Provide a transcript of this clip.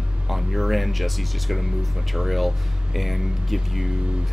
On your end, Jesse's just going to move material and give you